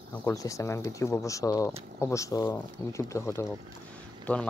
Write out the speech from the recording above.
Ακολουθήστε με MPTube όπως στο YouTube το έχω το όνομα.